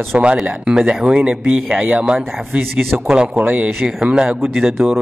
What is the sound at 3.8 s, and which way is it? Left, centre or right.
Speech, centre.